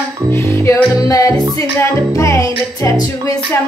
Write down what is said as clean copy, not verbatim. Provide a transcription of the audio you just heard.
You're the medicine and the pain, the tattoo inside.